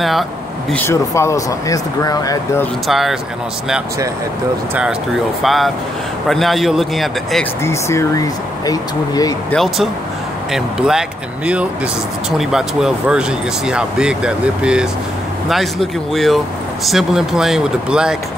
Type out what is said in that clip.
Now, be sure to follow us on Instagram at Dubs and Tires and on Snapchat at Dubs and Tires 305. Right now, you're looking at the XD Series 828 Delta in black and milled. This is the 20 by 12 version. You can see how big that lip is. Nice looking wheel, simple and plain with the black.